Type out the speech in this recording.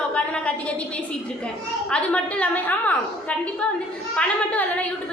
உட்காந்து நான் கத்தி கத்தி பேசிகிட்டு இருக்கேன். அது மட்டும் இல்லாமல், ஆமாம், கண்டிப்பாக வந்து பணம் மட்டும் வரலன்னா யூடியூப்.